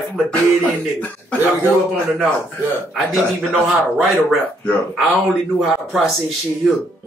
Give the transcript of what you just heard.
I'm a dead end nigga. I grew up on the north. Yeah. I didn't even know how to write a rap. Yeah. I only knew how to process shit here.